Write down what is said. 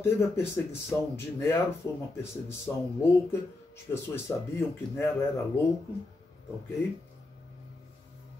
Teve a perseguição de Nero, foi uma perseguição louca, as pessoas sabiam que Nero era louco, tá ok?